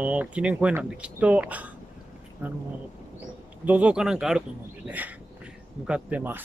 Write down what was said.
記念公園なんできっと、銅像かなんかあると思うんでね、向かってます。